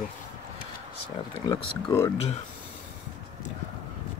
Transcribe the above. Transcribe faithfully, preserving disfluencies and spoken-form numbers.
So everything looks good.